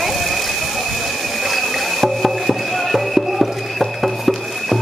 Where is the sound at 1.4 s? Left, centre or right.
Centre.